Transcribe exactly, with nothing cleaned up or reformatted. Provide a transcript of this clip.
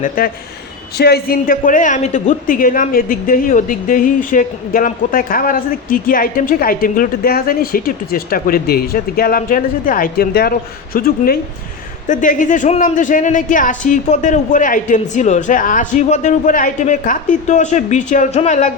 তাই সেই চিন্তা করে আমি তো ঘুরতে গেলাম, এদিক দেহি ওদিক দেহি, সে গেলাম কোথায় খাবার আছে, কী কী আইটেম, সে আইটেমগুলো একটু দেখা যায়নি, সেটা একটু চেষ্টা করে দেখি। সে গেলাম সেখানে, সে আইটেম দেওয়ারও সুযোগ নেই। তো দেখি যে শুনলাম যে সেখানে নাকি আশি পদের উপরে আইটেম ছিল। সে আশি পদের উপরে আইটেমে খাতি তো সে বিশাল সময় লাগবে।